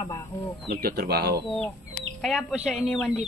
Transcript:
Trabaho. Nagtatrabaho. Opo. Kaya po siya iniwan dito.